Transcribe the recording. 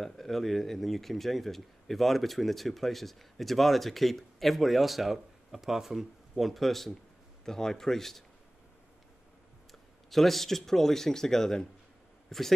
earlier in the New King James Version, divided between the two places. A divider to keep everybody else out apart from one person, the high priest. So let's just put all these things together then. If we think